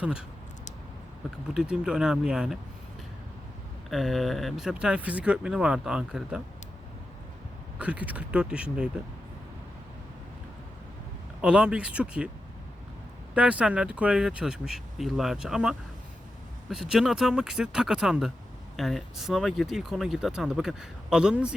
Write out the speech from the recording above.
Atanır. Bakın bu dediğim de önemli yani. Mesela bir tane fizik öğretmeni vardı Ankara'da. 43-44 yaşındaydı. Alan bilgisi çok iyi. Dershanelerde, kolejde çalışmış yıllarca ama mesela canı atanmak istedi, tak atandı. Yani sınava girdi, ilk ona girdi, atandı. Bakın alanınız